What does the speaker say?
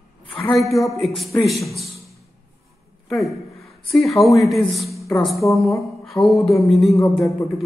Variety of expressions, right? See how it is transformed, how the meaning of that particular.